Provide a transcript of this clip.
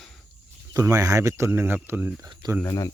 ต้นไม้หายไปต้นหนึ่งครับต้นนั้น